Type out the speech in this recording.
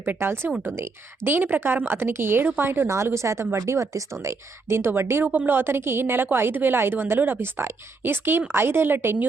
పెట్టాల్సి ఉంటుంది. దీని ప్రకారం అతనికి 7.4% వడ్డీ వర్తిస్తుంది. దీంతో వడ్డీ రూపంలో అతనికి నెలకు 5,500 లభిస్తాయి. ఈ స్కీమ్ 5 ఏళ్ల టెన్యూర్.